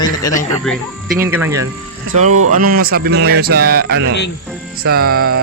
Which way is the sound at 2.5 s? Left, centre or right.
Right.